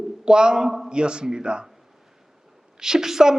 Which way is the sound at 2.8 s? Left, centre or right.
Centre.